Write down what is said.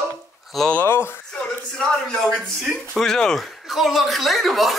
Hallo, hallo. Zo, dat is raar om jou weer te zien. Hoezo? Gewoon lang geleden, man.